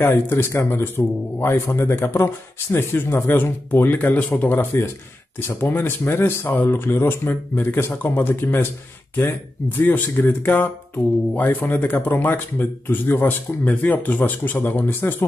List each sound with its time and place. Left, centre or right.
0.0 s speech: left
9.8 s speech: left